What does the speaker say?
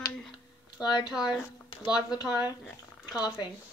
Larvitar, Larvitar, Koffing.